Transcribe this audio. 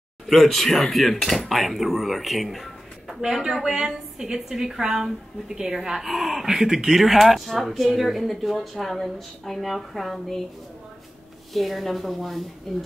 The champion. I am the ruler king. Lander wins. He gets to be crowned with the gator hat. I get the gator hat? Top gator in the duel challenge. I now crown the gator number 1 in.